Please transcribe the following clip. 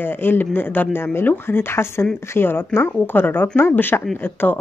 إيه اللي بنقدر نعمله؟ هنتحسن خياراتنا وقراراتنا بشأن الطاقة.